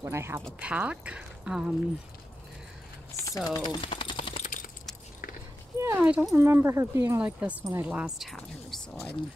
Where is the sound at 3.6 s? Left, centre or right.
Left.